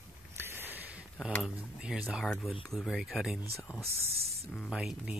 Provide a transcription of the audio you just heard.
Here's the hardwood blueberry cuttings. I might need.